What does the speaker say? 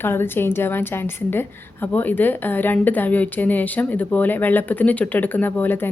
Colour change ആവാൻ chance ഉണ്ട്. അപ്പോൾ ഇത് 2 തവി ഒഴിച്ചതിന് ശേഷം ഇതുപോലെ വെള്ളപ്പത്തിന് ചുട്ടെടുക്കുന്ന പോലെ തന്നെ.